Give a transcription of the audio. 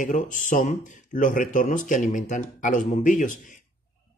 Negro son los retornos que alimentan a los bombillos.